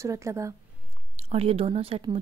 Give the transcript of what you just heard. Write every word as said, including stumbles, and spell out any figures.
खूबसूरत लगा और ये दोनों सेट।